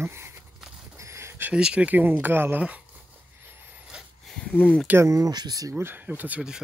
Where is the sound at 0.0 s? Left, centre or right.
Right.